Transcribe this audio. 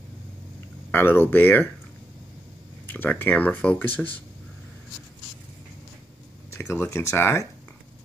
Our little bear, as our camera focuses. Take a look inside.